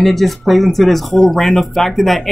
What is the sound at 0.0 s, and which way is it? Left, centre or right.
Speech, centre.